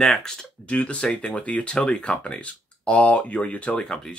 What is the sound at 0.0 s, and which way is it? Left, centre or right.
Speech, centre.